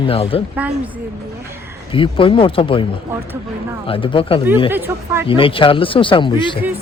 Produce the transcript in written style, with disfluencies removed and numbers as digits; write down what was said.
Ne aldın? Ben 150'ye. Büyük boy mu, orta boy mu? Orta boyunu aldım. Hadi bakalım yine. Büyükle çok fark Yine yok. karlısın sen bu işte. Büyük.